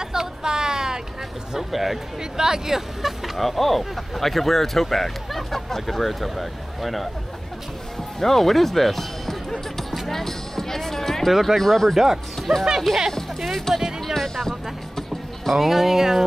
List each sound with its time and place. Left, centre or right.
0.0 s a sound: centre
1.6 s speech: centre
2.3 s speech: centre
3.3 s speech: centre
8.2 s speech: centre
9.5 s music: centre
11.2 s speech: centre
11.9 s speech: centre
12.4 s speech: centre
15.5 s speech: centre